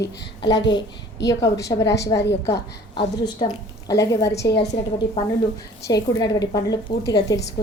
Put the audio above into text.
అలాగే ఈ యొక్క వృషభ రాశి వారి యొక్క అదృష్టం, అలాగే వారు చేయాల్సినటువంటి పనులు, చేయకూడనటువంటి పనులు పూర్తిగా తెలుసుకుందాం.